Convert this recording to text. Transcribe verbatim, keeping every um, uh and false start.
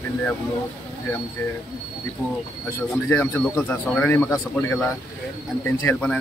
जे आमचे दिपू, अशोक, आमचे जे आमचे लोकल्स आसा, सगळ्यांनी म्हाका सपोर्ट केला आनी तेंच्या हेल्पान.